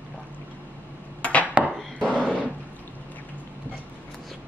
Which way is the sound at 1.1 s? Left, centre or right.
Left.